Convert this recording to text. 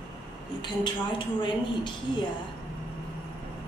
You can try to rent it here.